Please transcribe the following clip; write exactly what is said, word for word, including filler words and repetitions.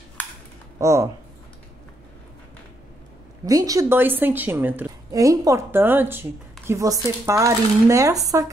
Ó, vinte e dois centímetros. É importante que você pare nessa